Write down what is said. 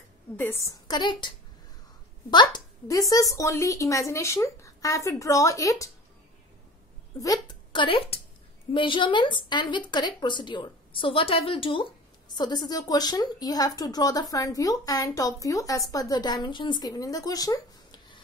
This, correct? But this is only imagination. I have to draw it with correct measurements and with correct procedure. So what I will do, so this is your question. You have to draw the front view and top view as per the dimensions given in the question.